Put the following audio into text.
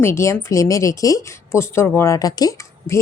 Medium ফ্লেমে রেখেই পোস্তর বড়াটাকে।